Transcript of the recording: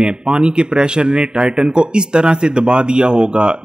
पानी के प्रेशर ने टाइटन को इस तरह से दबा दिया होगा।